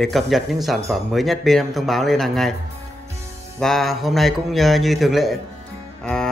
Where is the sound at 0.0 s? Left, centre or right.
Centre.